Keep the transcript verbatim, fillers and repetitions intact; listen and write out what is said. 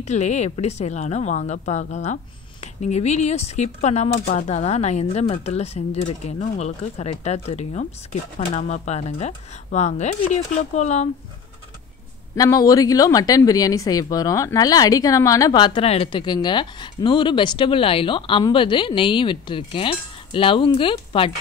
வீட்டிலேயே எப்படி செய்யலான்னு வாங்க பார்க்கலாம். நீங்கள் வீடியோ ஸ்கிப் பண்ணாமல் பார்த்தா தான் நான் எந்த மெத்தடில் செஞ்சுருக்கேன்னு உங்களுக்கு கரெக்டாக தெரியும். ஸ்கிப் பண்ணாமல் பாருங்கள். வாங்க வீடியோக்குள்ளே போகலாம். நம்ம ஒரு கிலோ மட்டன் பிரியாணி செய்ய போகிறோம். நல்லா அடிக்கனமான பாத்திரம் எடுத்துக்கோங்க. நூறு வெஜிடபிள் ஆயிலும் ஐம்பது நெய்யும் விட்டுருக்கேன். லவங்கு, பட்டை.